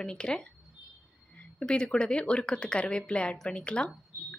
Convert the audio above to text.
பண்ணிக்கிறேன். இப்போ இது கூடவே ஒரு கொத்து கருவேப்பிலை ஆட் பண்ணிக்கலாம்.